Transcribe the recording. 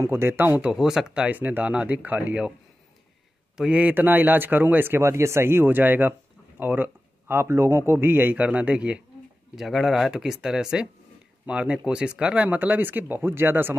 को देता हूँ तो हो सकता है इसने दाना अधिक खा लिया हो। तो ये इतना इलाज करूँगा, इसके बाद ये सही हो जाएगा। और आप लोगों को भी यही करना। देखिए झगड़ रहा है तो किस तरह से मारने की कोशिश कर रहा है, मतलब इसकी बहुत ज़्यादा समस्या।